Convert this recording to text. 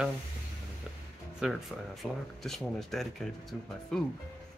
Third vlog. This one is dedicated to my food.